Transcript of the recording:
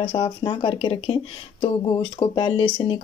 साफ़ ना करके रखें तो गोश्त को पहले से।